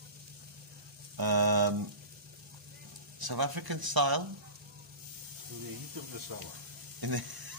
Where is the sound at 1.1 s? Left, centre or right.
Right.